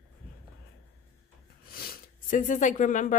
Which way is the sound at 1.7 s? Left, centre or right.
Left.